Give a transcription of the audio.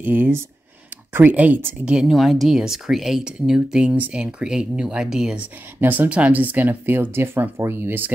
Is create, get new ideas, create new things, and create new ideas. Now, sometimes it's going to feel different for you. It's